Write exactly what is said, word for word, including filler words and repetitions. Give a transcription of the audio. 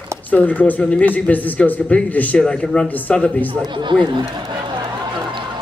So that, of course, when the music business goes completely to shit, I can run to Sotheby's like the wind.